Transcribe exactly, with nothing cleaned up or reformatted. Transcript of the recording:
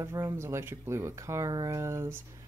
Severums, electric blue Acaras.